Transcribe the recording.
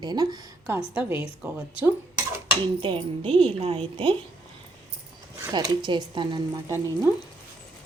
కాస్త వేసుకోవచ్చు. ఇంతే అండి. ఇలా అయితే కర్రీ చేస్తానన్నమాట నేను.